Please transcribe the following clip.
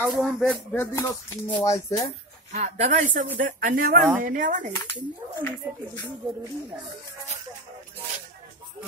और हम भेज दिलो मोबाइल से। हाँ दादा, ये सब उधर अन्य आवा नहीं, अन्य आवा नहीं, ये सब वीडियो जरूरी है।